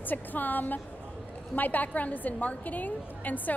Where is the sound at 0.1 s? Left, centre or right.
Left.